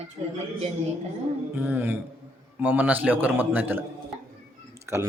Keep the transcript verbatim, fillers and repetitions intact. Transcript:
मज्जा नाही का? हम्म. मम्मा नसल्यावर करमत नाही त्याला. काल.